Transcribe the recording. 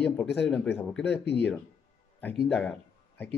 Bien, ¿por qué salió la empresa? ¿Por qué la despidieron? Hay que indagar, hay que